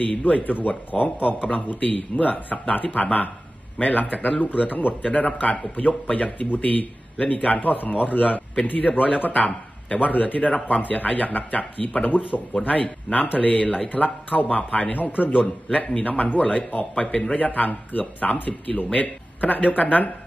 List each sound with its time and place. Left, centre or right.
0.0 s a man's voice: left
10.8 s a man's voice: left
15.4 s a man's voice: left